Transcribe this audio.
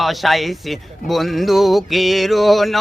বসাইছি বন্দুকের।